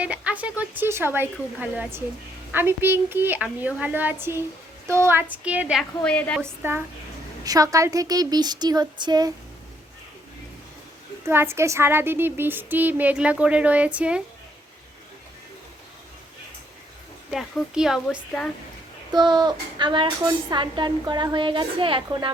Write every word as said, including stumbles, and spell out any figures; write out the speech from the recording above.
আশা করছি সবাই খুব ভালো আছেন। আমি পিঙ্কি, আমিও ভালো আছি। তো আজকে দেখো ওয়েদার অবস্থা, সকাল থেকেই বৃষ্টি হচ্ছে। তো আজকে সারাদিনই বৃষ্টি মেঘলা করে রয়েছে, দেখো কি অবস্থা। তো আমার এখন স্নান টান করা হয়ে গেছে, এখন।